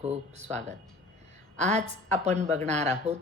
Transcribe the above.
खूप स्वागत. आज आपण बघणार आहोत.